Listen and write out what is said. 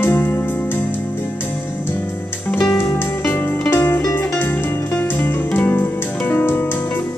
(no speech)